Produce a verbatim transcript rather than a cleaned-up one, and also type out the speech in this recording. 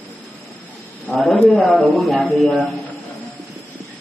À, đối với đội quân nhạc thì.